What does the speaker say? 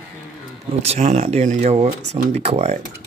Little China out there in the yard, so I'm gonna be quiet.